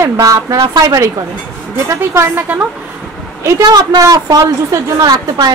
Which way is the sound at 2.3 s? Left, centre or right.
Right.